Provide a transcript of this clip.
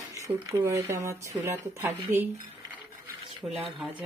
শুক্রবারে তো আমার ছোলা তো থাকবেই, ছোলা ভাজা।